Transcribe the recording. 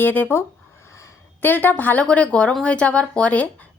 দিয়ে দেব। তেলটা ভালো করে গরম হয়ে যাওয়ার পরে